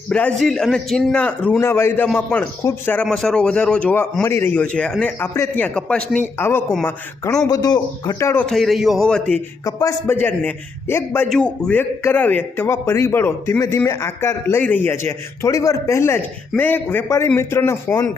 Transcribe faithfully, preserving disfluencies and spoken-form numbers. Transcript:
Brazil અને ચીનના રૂના વાયદામાં પણ ખૂબ સારામાં સારો વધારો જોવા મળી રહ્યો છે અને આપણે ત્યાં કપાસની આવકોમાં ઘણો બધો ઘટાડો થઈ રહ્યો હોવાથી કપાસ બજારને એક બાજુ વેગ કરાવે તેવા પરિબળો ધીમે ધીમે આકાર લઈ રહ્યા છે. થોડીવાર પહેલાં જ મેં એક વેપારી મિત્રને ફોન.